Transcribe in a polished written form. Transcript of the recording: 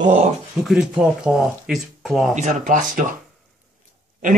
Oh, look at his poor paw, his claw. He's had a plaster.